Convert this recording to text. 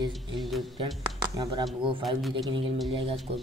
Injector. यहाँ पर आपको 5G देखने के लिए मिल जाएगा। इसको।